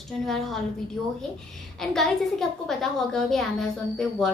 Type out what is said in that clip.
Western wear hall video है। And guys, जैसे कि आपको पता होगा अभी अमेज़न पे।